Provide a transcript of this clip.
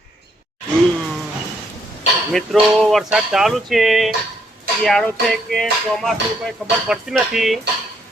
મિત્રો, વરસાદ ચાલુ છે. શિયાળો છે કે ચોમાસું, કંઈ ખબર પડતી નથી.